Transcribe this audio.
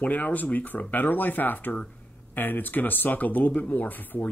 20 hours a week for a better life after, and it's going to suck a little bit more for 4